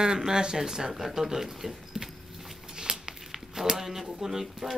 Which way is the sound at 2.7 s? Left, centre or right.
Centre.